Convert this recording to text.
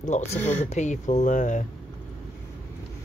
Lots of other people there.